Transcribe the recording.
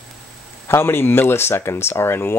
How many milliseconds are in